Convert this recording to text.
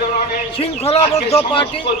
শৃঙ্খলাবদ্ধ party.